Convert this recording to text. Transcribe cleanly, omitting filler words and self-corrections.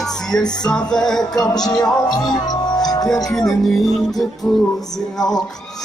Si elle savait comme j'ai envie, rien qu'une nuit de poser l'encre.